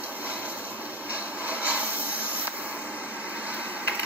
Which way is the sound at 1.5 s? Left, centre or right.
Right.